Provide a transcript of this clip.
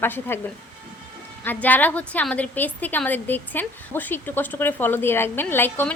পাশে থাকবেন। আর যারা হচ্ছে আমাদের পেজ থেকে আমাদের দেখছেন, অবশ্যই একটু কষ্ট করে ফলো দিয়ে রাখবেন, লাইক কমেন্ট।